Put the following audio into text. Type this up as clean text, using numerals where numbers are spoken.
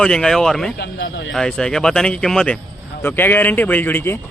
हो जाएगा व्यवहार में? कम ज़्यादा हो जाएगा. ऐसा है क्या? बताने की कीमत है. तो क्या गारंटी है बैल जोड़ी की?